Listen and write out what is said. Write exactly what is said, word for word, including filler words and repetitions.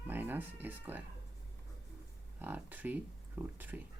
Minus A square R three root three.